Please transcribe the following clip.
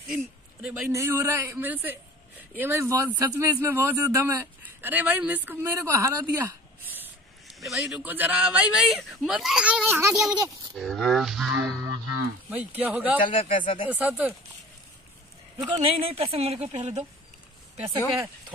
अरे भाई नहीं हो रहा है मेरे से। ये भाई बहुत सच में इसमें बहुत ज्यादा दम है। अरे भाई मिस मेरे को हरा दिया। अरे भाई रुको जरा, भाई भाई मत। भाई हरा दिया मुझे। भाई क्या होगा? चल भाई पैसा दे। साथ रुको, नहीं नहीं पैसे मेरे को पहले दो। पैसा क्या है?